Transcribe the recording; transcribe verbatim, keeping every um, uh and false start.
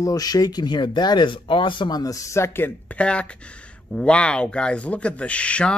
A little shaking here. That is awesome on the second pack. Wow, guys, look at the shine.